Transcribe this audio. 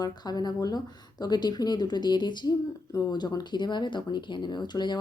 আর খাবে না বললো, তো ওকে টিফিনেই দুটো দিয়ে দিয়েছি। ও যখন খিদে পাবে তখনই খেয়ে নেবে। ও চলে যাওয়ার।